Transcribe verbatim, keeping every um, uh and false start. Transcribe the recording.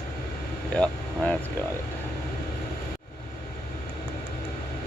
Yep, that's got it.